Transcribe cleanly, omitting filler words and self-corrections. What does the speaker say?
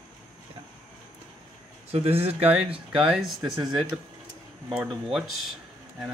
Yeah. So this is it, guys. This is it about the watch, and